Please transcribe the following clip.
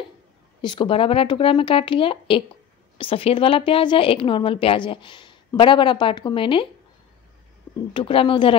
जिसको बड़ा बड़ा टुकड़ा में काट लिया। एक सफ़ेद वाला प्याज है, एक नॉर्मल प्याज है। बड़ा बड़ा पार्ट को मैंने टुकड़ा में उधर।